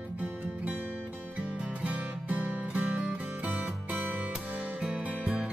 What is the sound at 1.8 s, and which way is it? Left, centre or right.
Music, right.